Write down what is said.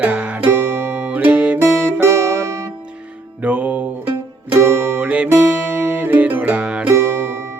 ลาโดเรมีซอน โด โดเรมีเรโดลาโด